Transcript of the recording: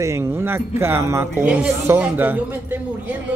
En una cama con sonda. Yo me esté muriendo.